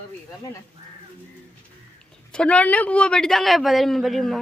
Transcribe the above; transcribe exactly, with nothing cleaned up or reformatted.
என்ன? சொன்ன உடனே பூவை பற்றி தான் கேட்பா தெரியுமா பெரியம்மா.